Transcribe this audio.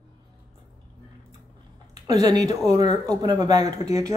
Is I need to open up a bag of tortilla chips.